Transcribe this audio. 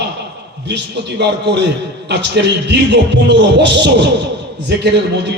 বৃহস্পতিবার করে আজকের এই দীর্ঘ 15 বছর জেকেরের মজলিস।